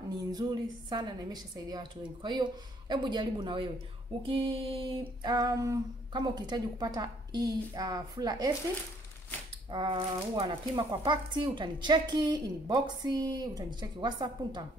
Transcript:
Ni nzuri sana na imeshasaidia watu wengi. Kwa hiyo hebu jaribu na wewe. Kama ukihitaji kupata hii Fuller's Earth, huwa anapima kwa pakti, utanicheki inbox, utanicheki WhatsApp.